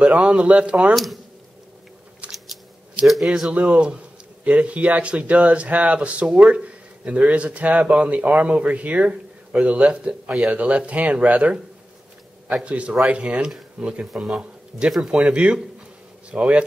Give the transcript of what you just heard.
But on the left arm, there is a little, he actually does have a sword, and there is a tab on the arm over here, or the left, oh yeah, the left hand rather. Actually, it's the right hand. I'm looking from a different point of view. So all we have